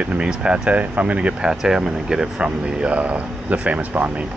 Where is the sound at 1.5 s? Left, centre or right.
Centre.